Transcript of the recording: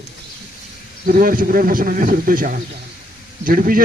गुरुवार शुक्रवारपासून आम्ही फिरतोय शाळा. झेडपीच्या.